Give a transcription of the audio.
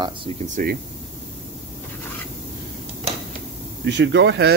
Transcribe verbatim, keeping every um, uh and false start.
So you can see. You should go ahead.